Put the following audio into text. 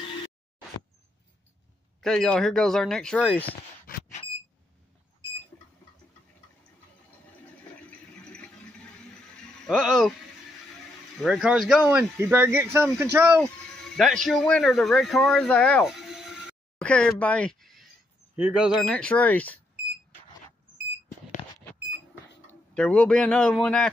Okay, y'all, here goes our next race. Uh-oh. The red car's going. He better get some control. That's your winner. The red car is out. Okay, everybody. Here goes our next race. There will be another one after.